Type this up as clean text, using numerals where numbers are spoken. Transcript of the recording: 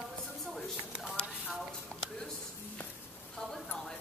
With some solutions on how to boost public knowledge.